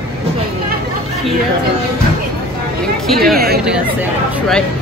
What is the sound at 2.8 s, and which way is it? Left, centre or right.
Speech, centre.